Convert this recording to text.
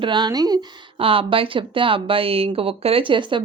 అని ఆ అబ్బాయికి చెప్తే ఆ అబ్బాయి ఇంక ఒక్కరే చేస్తే.